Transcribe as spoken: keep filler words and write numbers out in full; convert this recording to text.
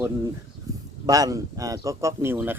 น บ้านอ่าก๊อกก๊อกนิวนะ